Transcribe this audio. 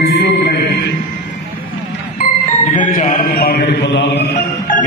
நிகழ்ச்சி ஆரம்பமாக இருப்பதால்.